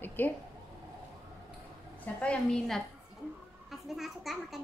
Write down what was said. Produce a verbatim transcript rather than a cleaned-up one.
Okey. Siapa yang minat? Husband sangat suka makan.